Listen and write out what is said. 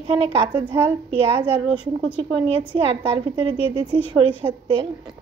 এখানে কাঁচা ঝাল, পেঁয়াজ আর রসুন কুচি করে নিয়েছি, আর তার ভিতরে দিয়ে দিয়েছি সরিষার তেল।